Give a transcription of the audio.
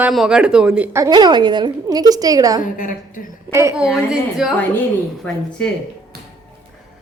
മുഖമാണ് തോന്നി, അങ്ങനെ വാങ്ങിയതാണ്. നിങ്ങൾക്ക് ഇഷ്ടമായിക്കടാ? കറക്റ്റ്. പനി പനിച്ച്.